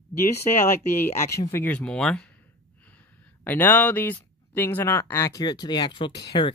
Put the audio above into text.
Do you say I like the action figures more? I know these things are not accurate to the actual character.